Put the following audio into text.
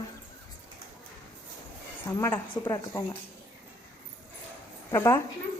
செம்மடா, சூப்பராக இருக்கு போங்க. பிரபா.